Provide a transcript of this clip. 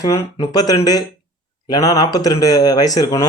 32 இல்லைனா 42 வயசு இருக்கணும்.